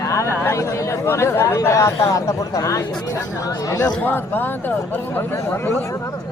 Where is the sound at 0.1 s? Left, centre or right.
Left.